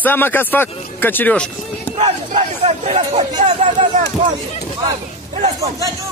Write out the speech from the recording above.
Seama ca să fac căcireoș. Trage, trage, trage, la spate, da, da, da, da, spate. La spate.